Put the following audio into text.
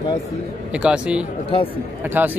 88 81 88। 88।